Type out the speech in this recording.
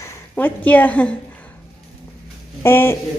Muab cia. Es